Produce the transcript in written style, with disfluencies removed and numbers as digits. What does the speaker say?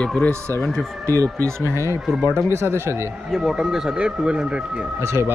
ये पूरे 750 रुपीज़ में है, पूरे बॉटम के साथ है शायद ये? ये बॉटम के साथ है, 1200 की है। अच्छा, ये।